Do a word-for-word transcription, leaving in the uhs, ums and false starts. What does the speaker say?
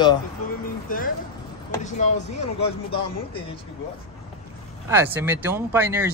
Ó. Você for minha interna, originalzinho, eu não gosto de mudar muito, tem gente que gosta. Ah, você meteu um painerzinho.